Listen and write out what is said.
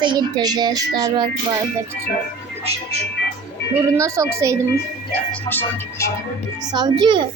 Getirdi Starbucks bardak için. Burnuna soksaydım. Savcı.